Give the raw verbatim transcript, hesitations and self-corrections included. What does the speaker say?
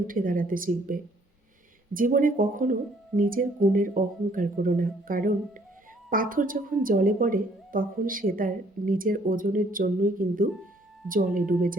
উঠে দাঁড়াতে শিখবে। জীবনে কখনো নিজের গুণের অহংকার করো না, কারণ পাথর যখন জলে পড়ে তখন সে তার নিজের ওজনের জন্যই কিন্তু জলে ডুবে যায়।